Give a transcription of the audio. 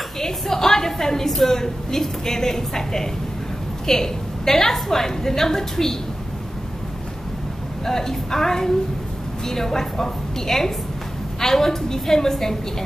Okay, so all the families will live together inside there. Okay, the last one, the number 3. If I'm be the wife of PMs, I want to be famous than PM.